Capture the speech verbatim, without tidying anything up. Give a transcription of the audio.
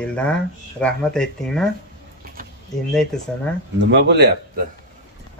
Keldi, rahmat aytdingmi? Endi aytasan, a? Nima bo'lyapti?